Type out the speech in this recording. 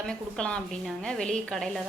கொடுக்கலாம் அப்படின்னாங்க. வெளியே கடையில்.